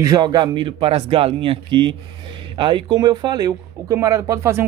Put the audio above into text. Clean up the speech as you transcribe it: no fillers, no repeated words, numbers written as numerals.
Jogar milho para as galinhas aqui. Aí, como eu falei, o camarada pode fazer um